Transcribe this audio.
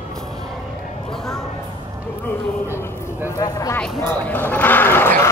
Lại.